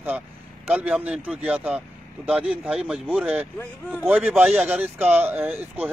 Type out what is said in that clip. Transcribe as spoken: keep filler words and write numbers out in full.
था, कल भी हमने इंटरव्यू किया था। तो दादी इंतहाई मजबूर है। तो कोई भी भाई अगर इसका इसको।